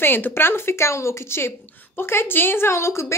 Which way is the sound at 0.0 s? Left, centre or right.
Left.